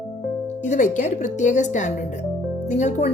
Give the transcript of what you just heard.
ഇത് വയ്ക്കാൻ ഒരു പ്രത്യേക സ്റ്റാൻഡുണ്ട്. നിങ്ങൾക്ക്.